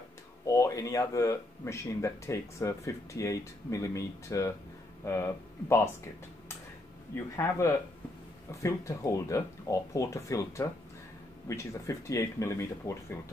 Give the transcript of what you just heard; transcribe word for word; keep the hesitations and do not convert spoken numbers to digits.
or any other machine that takes a fifty-eight millimeter uh, basket. You have a, a filter holder or portafilter, which is a fifty-eight millimeter portafilter.